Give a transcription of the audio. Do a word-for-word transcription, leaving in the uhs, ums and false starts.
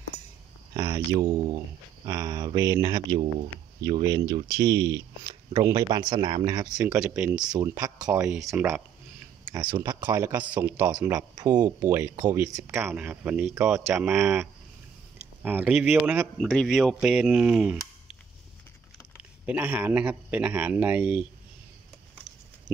อาอยู่ เวรนะครับอยู่อยู่เวรอยู่ที่โรงพยาบาลสนามนะครับ ซึ่งก็จะเป็นศูนย์พักคอยสำหรับ ศูนย์พักคอยแล้วก็ส่งต่อสำหรับผู้ป่วยโควิด สิบเก้า นะครับ วันนี้ก็จะมา รีวิวนะครับรีวิวเป็น เป็นอาหารนะครับ เป็นอาหารใน